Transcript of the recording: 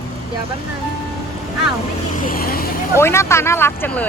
เดี๋ยวแป๊บนึง อ้าว ไม่กินอีกอันนั้นกินไม่หมด โอ้ยหน้าตาน่ารักจังเลย